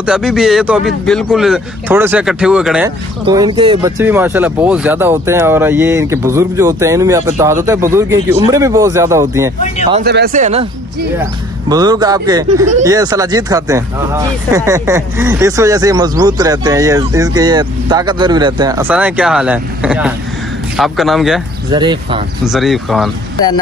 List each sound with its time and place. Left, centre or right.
0.0 s speech: centre
3.3 s speech: centre
10.0 s speech: right
11.7 s speech: centre
21.7 s speech: centre
22.4 s speech: centre